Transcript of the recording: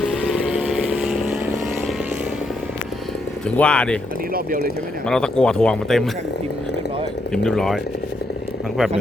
ถึงว่าดิ อันนี้รอบเดียวเลยใช่ไหมเนี่ย มันเอาตะกั่วถ่วงมาเต็ม ช่างพิมพ์เรียบร้อย พิมพ์เรียบร้อย มันก็แบบ